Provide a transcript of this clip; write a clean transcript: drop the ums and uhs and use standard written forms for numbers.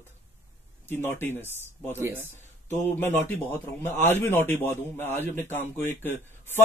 कि नॉटीनेस बहुत ज्यादा है। तो मैं नॉटी बहुत रहा हूँ, मैं आज भी नॉटी बहुत हूँ। मैं आज भी अपने काम को एक फन।